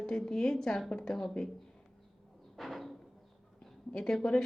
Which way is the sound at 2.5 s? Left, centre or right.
Centre.